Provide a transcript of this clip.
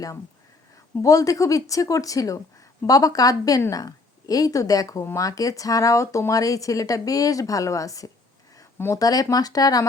বলতে খুব ইচ্ছে করছিল, বাবা কাঁদবেন না, এই তো দেখো মাকে ছাড়াও তোমার এই ছেলেটা বেশ ভালো আছে। মোতালেব মাস্টার।